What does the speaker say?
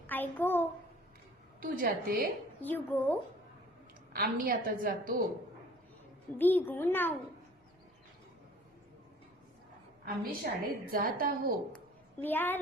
I go. तू जाते. You go. आम्ही आता जातो. We go now. आम्ही शाळेत जात आहोत. We are.